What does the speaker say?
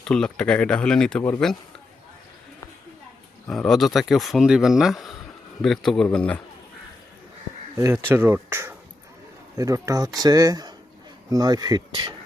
লাখ টাকা এটা হলে নিতে পারবেন। আর অযথা কেউ ফোন দিবেন না, বিরক্ত করবেন না। এই হচ্ছে রোড, এই রোডটা হচ্ছে 9 ফিট।